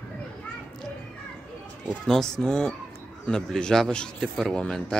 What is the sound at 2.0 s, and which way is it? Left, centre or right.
Speech, centre.